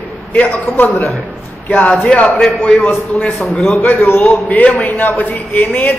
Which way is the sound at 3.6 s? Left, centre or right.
Left.